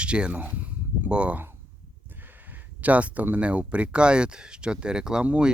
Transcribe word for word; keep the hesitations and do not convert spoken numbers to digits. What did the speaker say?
Лощину, бо часто мене упрікають, що ти рекламуєш.